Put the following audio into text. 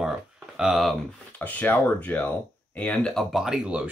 A shower gel and a body lotion.